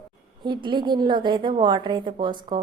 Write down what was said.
ఇడ్లీ గిన్నెలోకి అయితే వాటర్ అయితే పోసుకోవాలి.